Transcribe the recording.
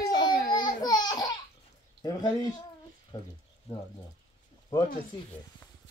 هی بخریش؟ خب، نه، نه. با کثیفه.